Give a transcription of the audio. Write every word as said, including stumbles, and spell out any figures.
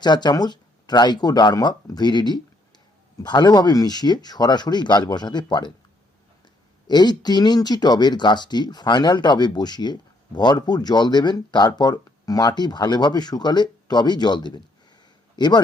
চা চামচ Trichoderma viride ভালোভাবে মিশিয়ে সরাসরি গাছ বসাতে পারেন। এই তিন ইঞ্চি টবের গাছটি ফাইনাল টবে বসিয়ে ভরপুর জল দেবেন, তারপর মাটি ভালোভাবে শুকালে তবেই জল দেবেন। এবার।